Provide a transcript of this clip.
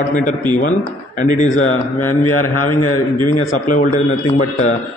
Wattmeter P1, and it is when we are having giving a supply voltage nothing but